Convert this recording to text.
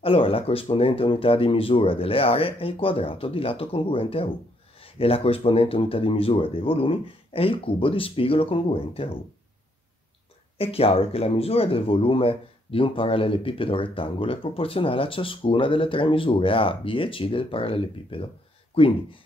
Allora la corrispondente unità di misura delle aree è il quadrato di lato congruente a U e la corrispondente unità di misura dei volumi è il cubo di spigolo congruente a U. È chiaro che la misura del volume di un parallelepipedo rettangolo è proporzionale a ciascuna delle tre misure A, B e C del parallelepipedo. Quindi,